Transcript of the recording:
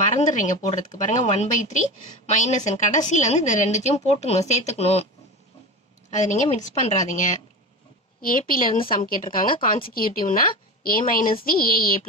மறந்துடுறீங்க போடுறதுக்கு. பாருங்க, 1/3 minus n கடைசியில வந்து இந்த ரெண்டுத்தையும் போட்டுக்கணும், சேர்த்துக்கணும். அதை நீங்கள் மிஸ் பண்ணுறாதீங்க. ஏபியிலேருந்து சம் கேட்டிருக்காங்க. கான்சிக்யூட்டிவ்னா A minus D A A.